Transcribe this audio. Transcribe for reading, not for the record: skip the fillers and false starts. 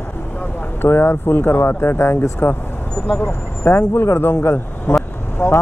तो यार फुल करवाते हैं टैंक इसका। कितना करूँ? टैंक फुल कर दो अंकल।